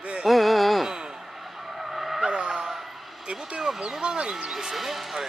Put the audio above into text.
で、うんうんうん。だからエボテは戻らないんですよね、あれ。